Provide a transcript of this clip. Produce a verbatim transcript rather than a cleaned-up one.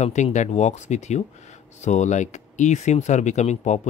Something that walks with you. So like eSIMs are becoming popular.